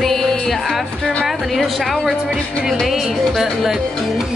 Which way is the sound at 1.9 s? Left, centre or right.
Centre.